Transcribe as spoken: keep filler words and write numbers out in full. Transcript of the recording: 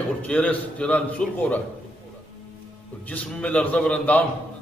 और चेहरे चेहरा सुर्ख हो रहा है और जिस्म में लर्ज़ा बर अंदाम।